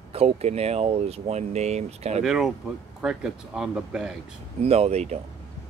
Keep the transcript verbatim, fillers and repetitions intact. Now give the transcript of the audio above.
Coconel is one name. It's kind of They don't put crickets on the bags. No, they don't.